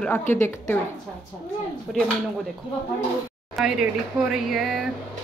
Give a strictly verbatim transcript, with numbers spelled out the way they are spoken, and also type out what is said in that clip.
आके देखते हुए। और ये मीनू को देखो, चाय रेडी हो रही है।